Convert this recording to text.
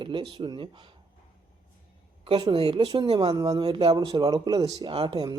એટલે શૂન્ય, કશું નહીં એટલે શૂન્ય માનવાનું. એટલે આપણો સરવાળો કેટલો થશે? 8 એમના.